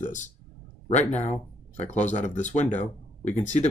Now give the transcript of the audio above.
This. Right now, if I close out of this window, we can see that